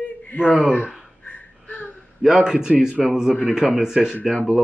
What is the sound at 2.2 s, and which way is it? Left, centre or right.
Speech, centre.